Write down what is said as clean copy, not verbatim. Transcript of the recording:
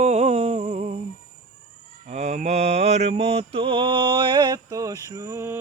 আমার মতো এত।